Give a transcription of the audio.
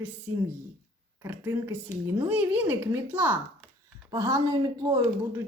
Сім'ї. Картинка сім'ї. Ну і віник, мітла. Поганою мітлою будуть.